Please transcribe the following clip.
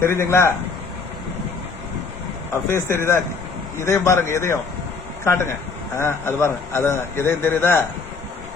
தெரியுதுங்களா? ஃபேஸ் தெரியுதா? இதயம் பாருங்க, இதயம் காட்டுங்க. அது பாருங்க, அதான் இதயம் தெரியுதா?